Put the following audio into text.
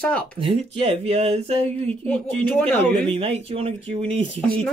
Up? Yeah. So do you need to get hold of me, mate? Do you want to? Do you need?